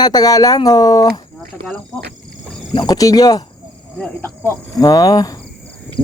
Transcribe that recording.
Tagalang o Tagalang po. Kutsilyo? Itak po. Oo.